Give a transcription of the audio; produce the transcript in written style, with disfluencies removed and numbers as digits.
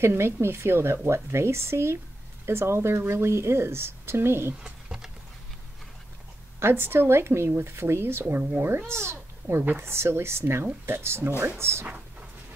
Can make me feel that what they see is all there really is to me. I'd still like me with fleas or warts, or with a silly snout that snorts.